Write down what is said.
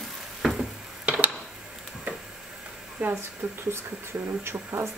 Birazcık da tuz katıyorum. Çok az.